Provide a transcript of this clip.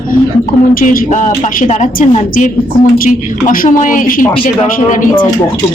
মুখ্যমন্ত্রীর পাশে দাঁড়াচ্ছেন না, যে মুখ্যমন্ত্রী অসময়ে শিল্পীদের পাশে দাঁড়িয়েছেন। বক্তব্য।